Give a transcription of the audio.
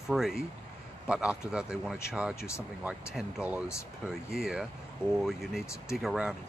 Free, but after that they want to charge you something like $10 per year, or you need to dig around and